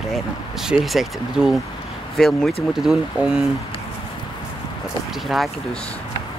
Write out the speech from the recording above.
Rijden. Is gezegd, ik bedoel, veel moeite moeten doen om erop te geraken, dus.